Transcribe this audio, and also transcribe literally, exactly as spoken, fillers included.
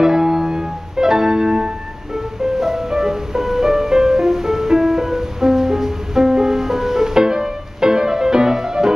(no speech)